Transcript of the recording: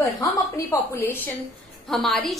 अगर हम अपनी पॉपुलेशन, हमारी।